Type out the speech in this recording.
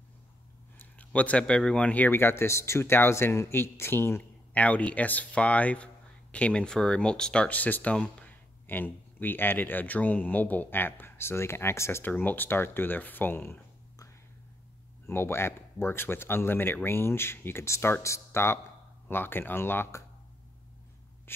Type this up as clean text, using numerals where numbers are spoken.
What's up, everyone? Here we got this 2018 Audi S5. Came in for a remote start system, and we added a drone mobile app so they can access the remote start through their phone. Mobile app works with unlimited range. You could start, stop, lock, and unlock.